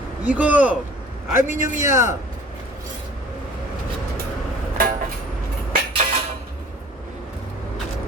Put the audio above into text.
이거 알루미늄이야.